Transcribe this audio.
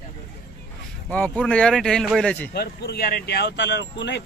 मामा, पूर्ण गॅरंटी आहे ना बैलाची? भरपूर गॅरंटी. अवताला कुणाही.